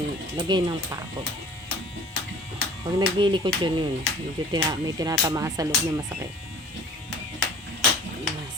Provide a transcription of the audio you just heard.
Lagay ng pako. Pag naglilikot yun, medyo may tinatamaan sa loob na masakit.